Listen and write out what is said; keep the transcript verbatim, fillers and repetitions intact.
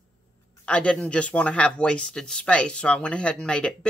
I didn't just want to have wasted space, so I went ahead and made it